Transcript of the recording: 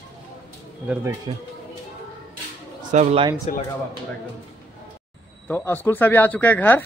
इधर देखिए सब लाइन से लगा हुआ पूरा एकदम। तो स्कूल से भी आ चुके हैं घर।